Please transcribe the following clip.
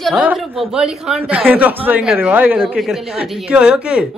चलो, हाँ? फिर बोली खान दे। दोस्तों, इंगा देखो, आएगा तो के करे? क्या होयो के?